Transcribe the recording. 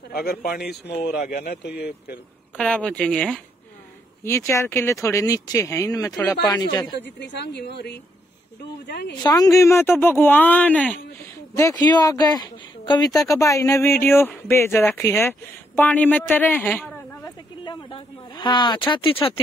अगर पानी इसमें और आ गया ना तो ये फिर खराब हो जाएंगे। ये 4 किले थोड़े नीचे हैं, इनमें थोड़ा पानी ज्यादा। तो जितनी सांगी में हो रही डूब जाएंगे। सांगी में तो भगवान है। देखियो आगे कविता का भाई ने वीडियो भेज रखी है, पानी में तरे हैं। हाँ, छाती छाती।